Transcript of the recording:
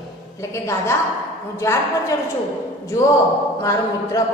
એટલે કે દાદા, હું ઝાડ પર ચડું છું, જો મારો મિત્ર.